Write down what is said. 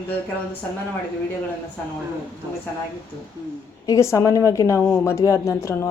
ಕೆಲವೊಂದು ಸನ್ಮಾನ ಮಾಡಿದ ವಿಡಿಯೋಗಳನ್ನು ಸಹ ನೋಡಿದೆ, ತುಂಬ ಚೆನ್ನಾಗಿತ್ತು. ಈಗ ಸಾಮಾನ್ಯವಾಗಿ ನಾವು ಮದುವೆ ಆದ ನಂತರನೋ.